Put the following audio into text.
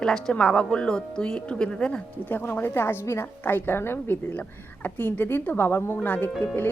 লাস্টে বাবা বললো তুই একটু বেঁধে দে না, তুই তো এখন আমাদের আসবি না, তাই কারণে আমি বেঁধে দিলাম। আর 3টে দিন তো বাবার মুখ না দেখতে পেলেই।